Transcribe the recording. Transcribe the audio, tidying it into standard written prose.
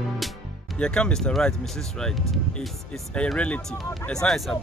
Yɛka Mr. Right, Mrs. Right, it's a relative. Ɛsan yɛ.